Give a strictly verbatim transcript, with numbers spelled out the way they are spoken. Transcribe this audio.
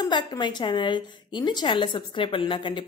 Back to my channel. இன்னும் சேனலை subscribe பண்ணலனா கண்டிப்பாக.